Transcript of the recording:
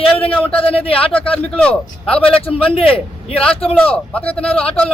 ఏ విధంగా ఉంటుంది అనేది ఆటో కార్మికులు 40 లక్షల మంది ఈ రాష్ట్రంలో బతుకుతున్నారు. ఆటోలు.